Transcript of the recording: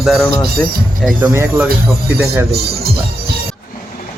দাঁড়ানো আছে, একদম এক লগে সবটি দেখা যায়।